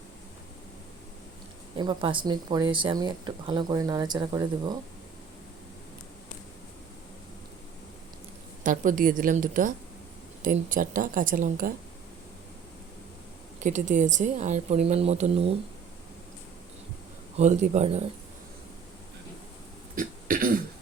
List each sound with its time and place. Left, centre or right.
1.8 s speech: centre
8.6 s speech: right
13.6 s speech: right
17.3 s speech: right
20.0 s a sound: right